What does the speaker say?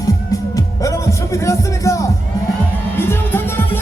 여러분 준비되셨습니까? 이제부터 여러분.